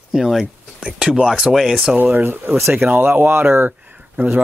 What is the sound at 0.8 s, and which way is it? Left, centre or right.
Speech, centre.